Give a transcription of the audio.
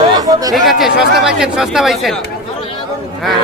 ঠিক আছে, সস্তা পাইছেন, সস্তা পাইছেন। হ্যাঁ।